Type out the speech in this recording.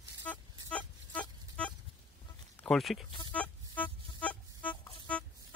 Kolczyk.